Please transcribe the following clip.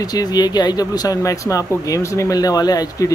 चीज़ ये कि iQOO 7 Max में आपको गेम्स नहीं मिलने वाले, HD।